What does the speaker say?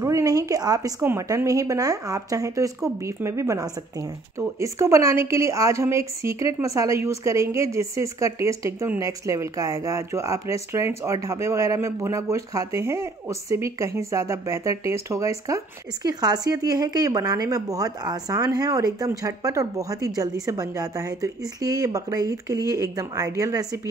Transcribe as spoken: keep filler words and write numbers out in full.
ज़रूरी नहीं कि आप इसको मटन में ही बनाएं, आप चाहें तो इसको बीफ में भी बना सकते हैं। तो इसको बनाने के लिए आज हम एक सीक्रेट मसाला यूज़ करेंगे जिससे इसका टेस्ट एकदम नेक्स्ट लेवल का आएगा। जो आप रेस्टोरेंट्स और ढाबे वगैरह में भुना गोश्त खाते हैं उससे भी कहीं ज़्यादा बेहतर टेस्ट होगा इसका। इसकी खासियत यह है कि ये बनाने में बहुत आसान है और एकदम झटपट और बहुत ही जल्दी से बन जाता है, तो इसलिए ये बकरा ईद के लिए एकदम आइडियल रेसिपी।